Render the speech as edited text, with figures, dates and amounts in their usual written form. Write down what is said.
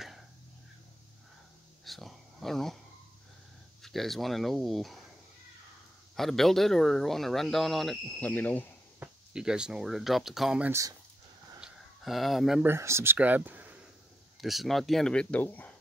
So I don't know. If you guys want to know how to build it or want to run down on it, let me know. You guys know where to drop the comments. Remember, subscribe. This is not the end of it though.